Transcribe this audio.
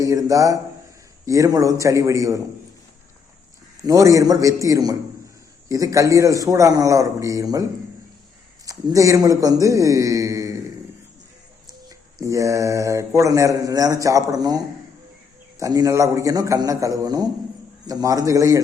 இருந்தால் இருமல் வந்து சளி வெளியே வரும். இன்னொரு இருமல் வெத்தி இருமல். இது கல்லீரல் சூடானால வரக்கூடிய இருமல். இந்த இருமலுக்கு வந்து நீங்கள் கூட நேரம் நேரம் சாப்பிடணும், தண்ணி நல்லா குடிக்கணும், கண்ணை கழுவணும், இந்த மருந்துகளையும்.